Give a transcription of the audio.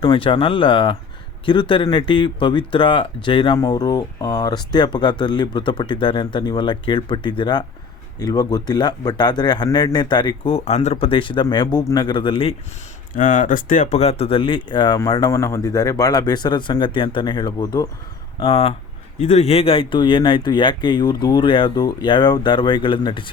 To my channel. ಕಿರುತೆರೆ ನಟಿ ಪವಿತ್ರ ಜೈರಾಮ್ ಅವರು ರಸ್ತೆ ಅಪಘಾತದಲ್ಲಿ ಮೃತಪಟ್ಟಿದ್ದಾರೆ ಅಂತ ನೀವೆಲ್ಲ ಕೇಳ್ಪಟ್ಟಿದ್ದೀರಾ ಇಲ್ವಾ ಗೊತ್ತಿಲ್ಲ. ಬಟ್ ಆದರೆ 12ನೇ ತಾರೀಕು ಆಂಧ್ರ ಪ್ರದೇಶದ ಮೆಹಬೂಬ್ ನಗರದಲ್ಲಿ ರಸ್ತೆ ಅಪಘಾತದಲ್ಲಿ ಮರಣವನ್ನು ಹೊಂದಿದ್ದಾರೆ. ಭಾಳ ಬೇಸರದ ಸಂಗತಿ ಅಂತಲೇ ಹೇಳ್ಬೋದು. ಇದು ಹೇಗಾಯಿತು, ಏನಾಯಿತು, ಯಾಕೆ, ಇವ್ರದ್ದು ಊರು ಯಾವುದು, ಯಾವ್ಯಾವ ಧಾರಾವಾಹಿಗಳಲ್ಲಿ ನಟಿಸಿ.